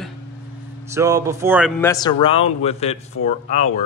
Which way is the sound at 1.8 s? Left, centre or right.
Centre.